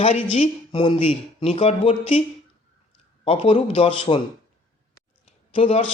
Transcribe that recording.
বিহারীজি মন্দির নিকটবর্তী অপরূপ দর্শন। তো।